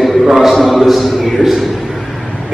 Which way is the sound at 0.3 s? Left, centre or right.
Centre.